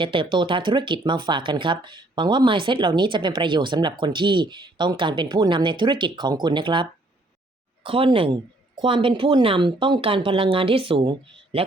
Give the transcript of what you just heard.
จะเติบโตทางธุรกิจมาฝากกันครับ หวังว่า mindset เหล่านี้จะเป็นประโยชน์สำหรับคนที่ต้องการเป็นผู้นำในธุรกิจของคุณนะครับ ข้อ 1 ความเป็นผู้นำต้องการพลังงานที่สูง และ